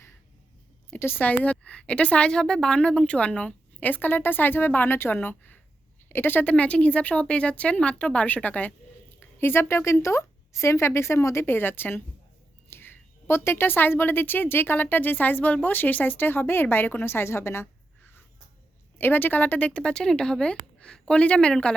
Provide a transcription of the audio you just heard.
এটা সাইজ হবে 52 এবং 54। এস কালারটা সাইজ হবে 52 54। এটার সাথে ম্যাচিং হিজাব সহ পেয়ে যাচ্ছেন মাত্র 1200 টাকায়। হিজাবটাও কিন্তু সেম ফ্যাব্রিক্সের মধ্যে পেয়ে যাচ্ছেন। প্রত্যেকটা সাইজ বলে দিচ্ছি, যে কালারটা যে সাইজ বলবো সেই সাইজটাই হবে, এর বাইরে কোনো সাইজ হবে না। এবার যে কালারটা দেখতে পাচ্ছেন এটা হবে কলিজা মেরুন কালার।